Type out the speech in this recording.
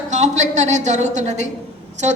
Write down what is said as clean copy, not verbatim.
Conflict అనేది జరుగుతున్నది. So.